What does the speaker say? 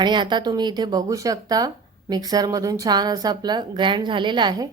आणि आता तुम्ही इथे बघू शकता मिक्सरमधून छान असं आपलं ग्राइंड झालेलं आहे.